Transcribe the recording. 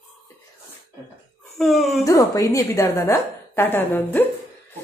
ದೂರಪ್ಪ ಇನ್ನೇ ಬಿದಾರ್ದಾನ ಟಾಟಾ ಅನ್ನೊಂದು.